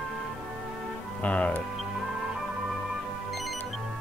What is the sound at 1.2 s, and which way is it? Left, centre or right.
Speech, left.